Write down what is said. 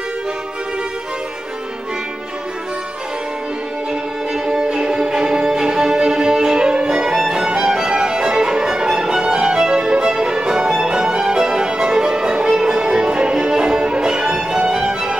(no speech)